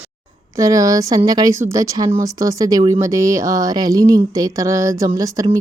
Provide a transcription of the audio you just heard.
तर संध्याकाळीसुद्धा छान मस्त असं देवळीमध्ये रॅली निघते. तर जमलंच तर मी.